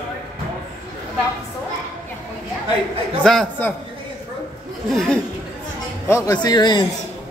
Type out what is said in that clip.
About the sword? Yeah. Hey, Zah. Your hands, bro. Oh, let's see your hands.